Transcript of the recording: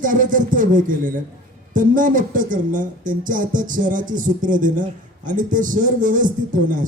कार्यकर्ते उभे केलेले आहेत, त्यांना मोठं करणं, त्यांच्या हातात शहराची सूत्र देणं आणि ते शहर व्यवस्थित होणं.